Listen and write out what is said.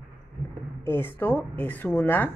Esto es una